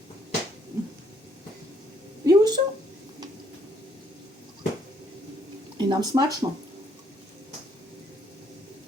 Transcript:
І все. І нам смачно.